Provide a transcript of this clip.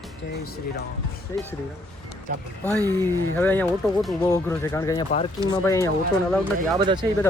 જય શ્રી રામ, જય શ્રી રામ. ભાઈ, હવે અહીંયા ઓટો ગોતવું બહુ અઘરો છે, કારણ કે અહીંયા પાર્કિંગમાં ભાઈ અહીંયા ઓટો અલાઉડ નથી. આ બધા છે એ બધા.